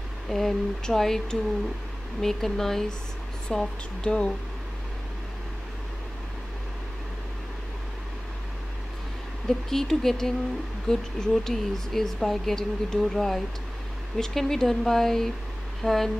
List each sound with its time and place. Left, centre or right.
0.3 s speech: centre
9.5 s speech: centre